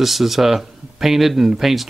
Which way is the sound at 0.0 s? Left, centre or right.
Centre.